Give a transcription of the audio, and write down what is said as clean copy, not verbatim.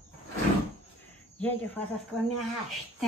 Gente, eu faço as coisas me arrastando.